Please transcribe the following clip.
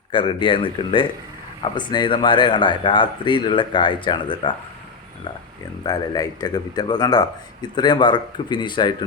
ഒക്കെ റെഡിയായി നിൽക്കുന്നുണ്ട്. അപ്പോൾ സ്നേഹിതന്മാരെ കണ്ട രാത്രിയിലുള്ള കാഴ്ചയാണിത് കേട്ടോ. കണ്ടോ എന്തായാലും ലൈറ്റൊക്കെ ഫിറ്റപ്പോൾ കണ്ടോ ഇത്രയും വർക്ക് ഫിനിഷ് ആയിട്ടുണ്ട്.